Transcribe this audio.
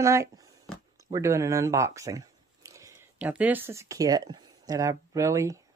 Tonight, we're doing an unboxing. Now, this is a kit that I really,